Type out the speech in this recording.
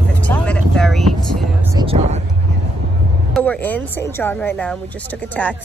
15-minute ferry to St. John. So we're in St. John right now, and we just took a taxi.